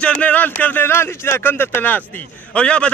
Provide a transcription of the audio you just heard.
جرنیلان کرنیلان چې دا کوم دلته ناست دي او یا به.